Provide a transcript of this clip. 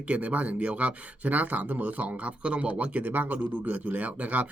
เกมในบ้านอย่างเดียวครับชนะ 3 เสมอ 2 ครับก็ต้องบอกว่าเกมในบ้านก็ดูเดือดอยู่แล้วนะครับ